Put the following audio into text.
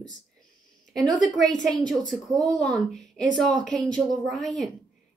Another great angel to call on is Archangel Orion.